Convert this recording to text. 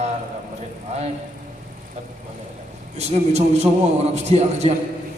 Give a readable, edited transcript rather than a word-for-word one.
Ka marit mai. Kat bale. Snem i chong i chong wa rap stia ka jiak.